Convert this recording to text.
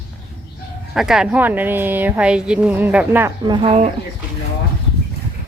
อากาศร้อนอันนี้ไผกินแบบน้ำมาเฮา กินร้อน.